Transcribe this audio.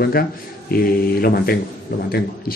Cuenca y lo mantengo, lo mantengo. Y